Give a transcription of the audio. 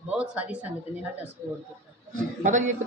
بہت ساری سنگت نے ساڈا سپورٹ کیتا۔ ماتا جی، اک۔